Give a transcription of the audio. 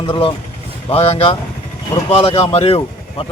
భాగంగా పురపాలక మరియు పట్టణ.